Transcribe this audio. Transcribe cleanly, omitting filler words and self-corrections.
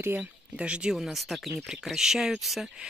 Дожди у нас так и не прекращаются.